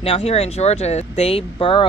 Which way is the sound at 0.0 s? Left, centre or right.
Left.